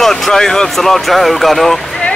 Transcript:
A lot of dry herbs, a lot of dry oregano.